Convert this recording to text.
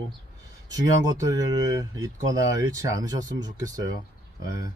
중요한 것들을 잊거나 잃지 않으셨으면 좋겠어요. 예.